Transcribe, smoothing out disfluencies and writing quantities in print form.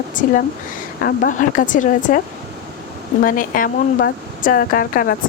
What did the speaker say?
ছিলাম আর বাবার কাছে রয়েছে। মানে এমন বাচ্চা কার কার আছে।